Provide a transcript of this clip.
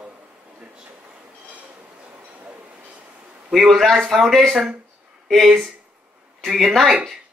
We Will Rise Foundation is to unite.